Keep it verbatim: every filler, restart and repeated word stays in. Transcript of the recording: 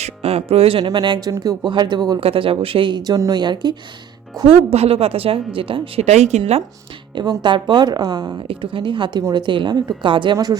প্রয়োজনে, মানে একজনকে উপহার দেবো, কলকাতা যাব, সেই জন্যই আর কি খুব ভালো পাতা চা যেটা, সেটাই কিনলাম। এবং তারপর একটুখানি হাতি মোড়েতে এলাম একটু কাজে, আমার।